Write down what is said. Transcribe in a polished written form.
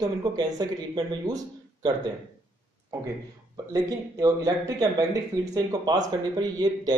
तो हम इनको कैंसर के ट्रीटमेंट में यूज करते हैं। ओके, लेकिन इलेक्ट्रिक या मैग्नेटिक फील्ड से इनको पास करने पर ये